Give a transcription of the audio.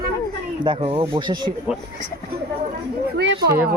দেখো ও বসে শুয়ে। শুয়ে।